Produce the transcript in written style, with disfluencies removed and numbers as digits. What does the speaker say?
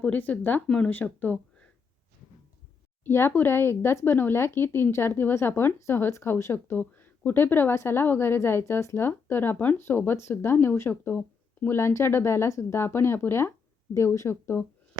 पुरीसुद्धा म्हणू शकतो. या पुऱ्या एकदाच बनवल्या की 3-4 दिवस आपण सहज खाऊ शकतो. कुठे प्रवासाला वगैरे जायचं असलं तर आपण सोबतसुद्धा नेऊ शकतो. मुलांच्या डब्यालासुद्धा आपण ह्या पुऱ्या देऊ शकतो.